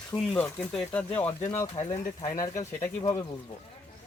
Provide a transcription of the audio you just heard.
সুন্দর, কিন্তু এটা যে অরিজিনাল থাইল্যান্ডের থাই নারকেল সেটা কিভাবে বুঝবো?